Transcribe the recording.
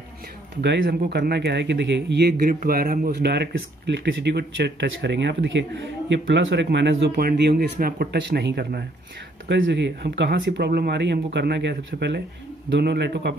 तो गाइज हमको करना क्या है कि देखिए ये ग्रिप्ड वायर है, हमको डायरेक्ट इस इलेक्ट्रिसिटी को टच करेंगे। यहाँ पे देखिए ये प्लस और एक माइनस दो पॉइंट दिए होंगे, इसमें आपको टच नहीं करना है। तो गाइज देखिए हम कहाँ से प्रॉब्लम आ रही है, हमको करना क्या है, सबसे पहले दोनों लाइटों का।